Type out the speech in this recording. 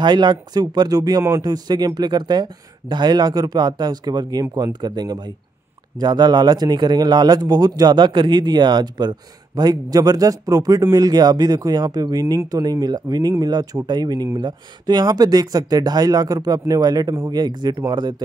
2.5 लाख से ऊपर जो भी अमाउंट है उससे गेम प्ले करते हैं, 2.5 लाख रुपये आता है, उसके बाद गेम को अंत कर देंगे भाई। ज़्यादा लालच नहीं करेंगे, लालच बहुत ज़्यादा कर ही दिया है आज पर भाई, ज़बरदस्त प्रॉफिट मिल गया। अभी देखो यहाँ पे विनिंग तो नहीं मिला, विनिंग मिला, छोटा ही विनिंग मिला। तो यहाँ पे देख सकते हैं 2.5 लाख रुपए अपने वॉलेट में हो गया, एग्जिट मार देते।